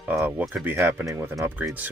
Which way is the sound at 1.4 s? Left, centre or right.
Right.